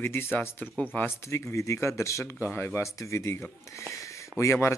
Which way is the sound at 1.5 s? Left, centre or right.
Left.